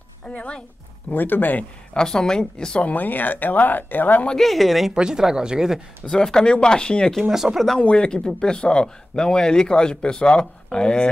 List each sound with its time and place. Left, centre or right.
0.3 s a woman's voice: left
1.1 s speech: left
2.0 s speech: centre
2.8 s speech: left
4.4 s speech: centre
4.9 s speech: centre
6.0 s speech: centre
7.2 s speech: centre
7.8 s speech: left